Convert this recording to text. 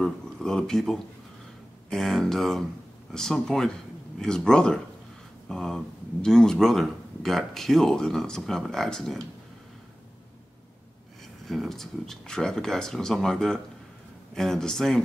With other people, and at some point, his brother, Doom's brother, got killed in some kind of an accident, in a traffic accident or something like that. And at the same